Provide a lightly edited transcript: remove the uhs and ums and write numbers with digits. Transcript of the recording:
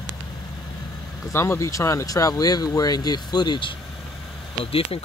Because I'm going to be trying to travel everywhere and get footage of different